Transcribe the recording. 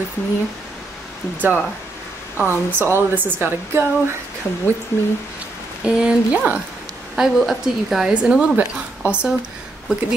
With me, duh. So all of this has got to go. Come with me. And yeah, I will update you guys in a little bit. Also, look at